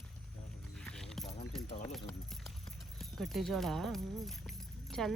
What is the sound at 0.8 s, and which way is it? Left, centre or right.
Clip-clop, centre.